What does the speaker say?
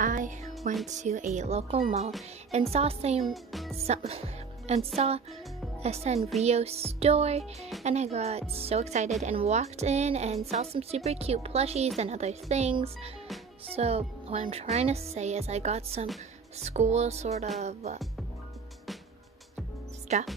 I went to a local mall and saw a Sanrio store, and I got so excited and walked in and saw some super cute plushies and other things. So what I'm trying to say is I got some school sort of stuff.